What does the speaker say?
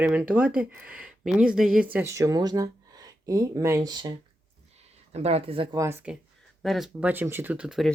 Експериментувати. Мені здається, що можна і менше брати закваски. Зараз побачимо, чи тут утворився.